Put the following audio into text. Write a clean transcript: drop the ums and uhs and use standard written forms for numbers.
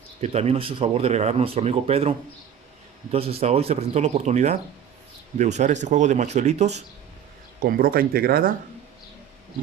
Que también nos hizo favor de regalar nuestro amigo Pedro. Entonces hasta hoy se presentó la oportunidad de usar este juego de machuelitos con broca integrada.